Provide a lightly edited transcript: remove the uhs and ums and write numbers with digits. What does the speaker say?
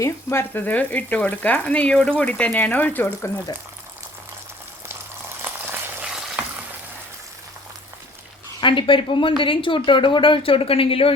വറുത്തത് ഇട്ട് കൊടുക്കുക. നെയ്യോട് കൂടി തന്നെയാണ് ഒഴിച്ചു കൊടുക്കുന്നത്. അണ്ടിപ്പരിപ്പും മുന്തിരിയും ചൂട്ടോട് കൂടെ ഒഴിച്ചു കൊടുക്കണമെങ്കിൽ.